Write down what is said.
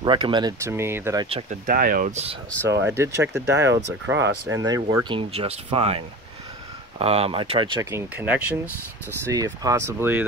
Recommended to me that I check the diodes, so I did check the diodes across and they're working just fine. I tried checking connections to see if possibly